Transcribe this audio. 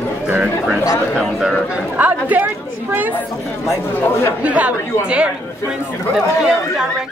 Derek Prince, the film director. Derek Prince. We have Derek Prince, the film director.